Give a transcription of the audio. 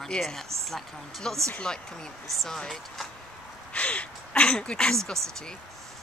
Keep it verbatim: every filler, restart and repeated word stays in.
Yes. Blackcurrant. Lots of light coming in at the side. Good, good viscosity.